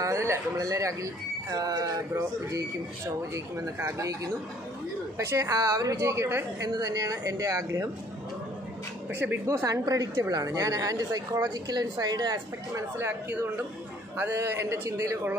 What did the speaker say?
അതല്ല, നമ്മളെല്ലാവരും അഖിൽ ബ്രോ വിജയിക്കും, ഷോ വിജയിക്കുമെന്നൊക്കെ ആഗ്രഹിക്കുന്നു. പക്ഷേ അവർ വിജയിക്കട്ടെ എന്ന് തന്നെയാണ് എന്റെ ആഗ്രഹം. പക്ഷേ big boss unpredictable ആണ്. ഞാൻ അതിന്റെ സൈക്കോളജിക്കൽ ഒരു സൈഡ് ആസ്പെക്റ്റ് മനസ്സിലാക്കിയത് കൊണ്ടും അത് എന്റെ ചിന്തയിൽ ഉള്ളത്.